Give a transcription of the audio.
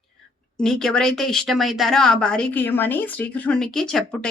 నీకెవరైతే ఇష్టమైతారో ఆ భార్యకి ఇయ్యమని శ్రీకృష్ణునికి చెప్పుట.